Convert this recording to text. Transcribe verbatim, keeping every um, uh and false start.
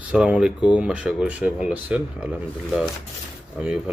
আসসালামু আলাইকুম, আশা করি সবাই ভালো আছেন। আলহামদুলিল্লাহ, আমিও ভালো।